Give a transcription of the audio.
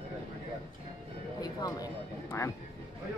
Are you filming? I am.